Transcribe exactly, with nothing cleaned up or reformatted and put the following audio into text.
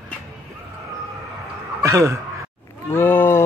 Wow.